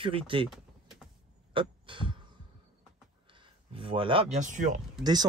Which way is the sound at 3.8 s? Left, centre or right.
Centre.